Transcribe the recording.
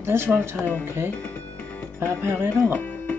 There's Rotaoke, but apparently not.